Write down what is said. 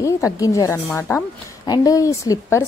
తగ్గించారనమాట. And ఈ slippers.